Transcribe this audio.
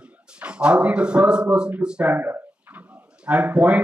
I'll be the first person to stand up and point.